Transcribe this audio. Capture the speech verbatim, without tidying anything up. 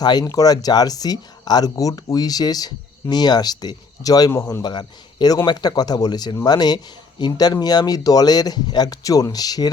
Sign করা jersey আর good wishes নিয়ে আসতে, জয় মোহনবাগান, এরকম একটা কথা বলেছেন। মানে ইন্টার মিয়ামি দলের একজন সেরা।